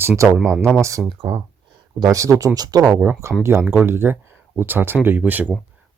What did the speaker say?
진짜 얼마 안 남았으니까 날씨도 좀 춥더라고요. 감기 안 걸리게 옷 잘 챙겨 입으시고.